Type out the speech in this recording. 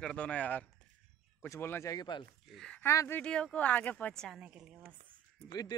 कर दो ना यार। कुछ बोलना चाहिए पायल? हाँ, वीडियो को आगे पहुंचाने के लिए बस। वीडियो।